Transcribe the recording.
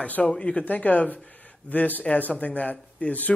So you could think of this as something that is super.